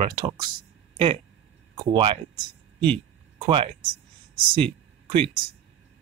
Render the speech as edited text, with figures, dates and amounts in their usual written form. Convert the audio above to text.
Talks? A. Quiet. B. Quite. C. Quit.